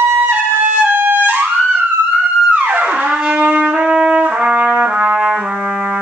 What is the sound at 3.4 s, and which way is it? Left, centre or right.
Trumpet, right.